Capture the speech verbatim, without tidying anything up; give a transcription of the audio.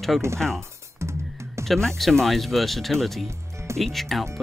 total power. To maximize versatility, each output